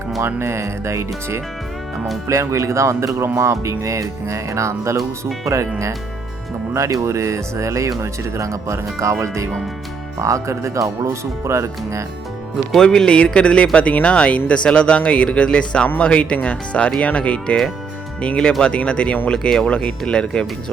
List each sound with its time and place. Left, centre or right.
0.3 s speech: right
2.2 s speech: right
6.7 s speech: right
12.7 s speech: centre